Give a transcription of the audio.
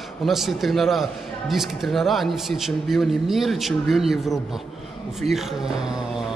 У нас все тренера, диски тренера, они все чемпионы мира, чемпионы Европы. В их.